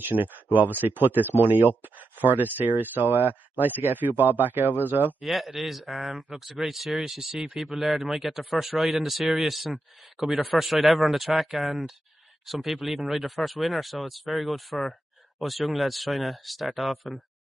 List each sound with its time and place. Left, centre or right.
0.0 s speech: right
5.2 s speech: centre